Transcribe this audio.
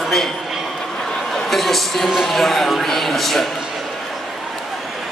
Me. Because you're stupid, you don't know how to read and shit.